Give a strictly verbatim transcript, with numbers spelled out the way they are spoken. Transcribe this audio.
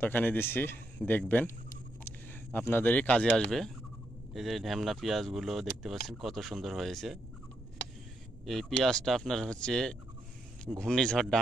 তখানি দিছি, দেখবেন আপনাদেরই কাজে আসবে। এই যে ঢ্যামনা পেঁয়াজগুলো দেখতে পাচ্ছেন কত সুন্দর হয়েছে। এই পেঁয়াজটা আপনার হচ্ছে ঘূর্ণিঝড়।